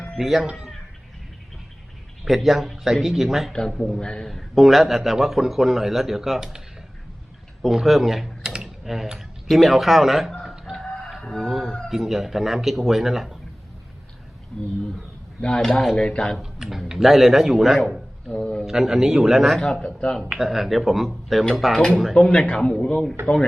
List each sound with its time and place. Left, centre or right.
0.2 s a man's voice: centre
2.2 s a man's voice: centre
4.3 s a man's voice: centre
7.6 s speech: centre
10.4 s chicken: centre
11.9 s a man's voice: centre
14.5 s speech: centre
16.0 s speech: centre
16.4 s a man's voice: centre
18.3 s a man's voice: centre
18.6 s a man's voice: centre
19.6 s speech: centre
20.3 s a man's voice: centre
22.1 s speech: centre